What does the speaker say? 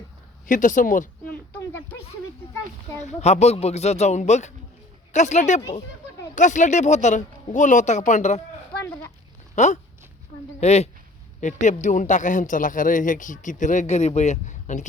हिथं समोर. तुमच्या पिशवीतच असतं बघ. हा, बघ बघ, जा जाऊन बघ. कसला टेप, कसला टेप होता रे? गोल होता का पांढरा? 15. हा. 15. ए, हे टेप देऊन टाका ह्यांचा लाका रे. हे किती रे गरीब आहे आणि.